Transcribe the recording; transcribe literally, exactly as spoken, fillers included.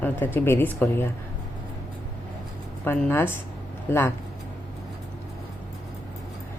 त्याची बेरीज करूया. पन्नास लाख.